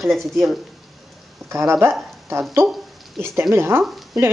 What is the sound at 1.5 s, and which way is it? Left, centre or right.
Speech, right.